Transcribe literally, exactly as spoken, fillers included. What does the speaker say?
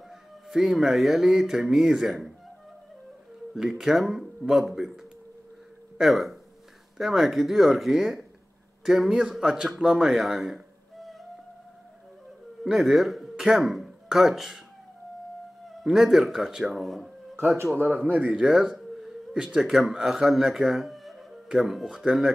Fîme yeli temyizen likem vadbit. Evet. Demek ki diyor ki temyiz açıklama yani. Nedir? Kem, kaç. Nedir kaç yani olan? Kaç olarak ne diyeceğiz? İşte kem ahan leke, kem uhten leke.